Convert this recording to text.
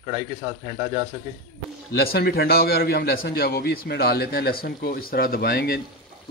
कढ़ाई के साथ फेंटा जा सके। लहसुन भी ठंडा हो गया और अभी हम लहसुन जो है वो भी इसमें डाल लेते हैं। लहसुन को इस तरह दबाएंगे।